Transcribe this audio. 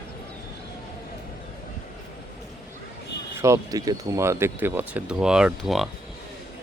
সব দিকে ধোঁয়া দেখতে পাচ্ছে, ধোঁয়ার ধোঁয়া।